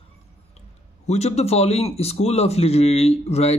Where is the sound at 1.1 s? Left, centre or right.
Left.